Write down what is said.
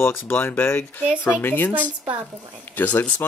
Roblox blind bag for Minions. The SpongeBob one. Just like the